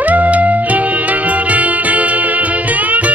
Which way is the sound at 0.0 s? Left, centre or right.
Right.